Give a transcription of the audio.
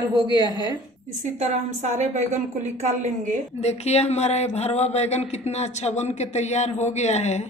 हो गया है। इसी तरह हम सारे बैगन को निकाल लेंगे। देखिए हमारा ये भरवा बैगन कितना अच्छा बन के तैयार हो गया है।